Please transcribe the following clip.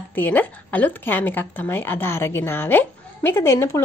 තියෙන අලුත් කෑම එකක් තමයි අද අරගෙන ආවේ. මේක දෙන්න පුළුවන්.